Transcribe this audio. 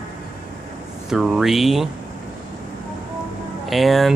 3, and